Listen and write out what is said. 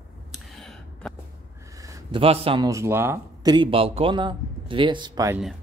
Два санузла, три балкона, две спальни.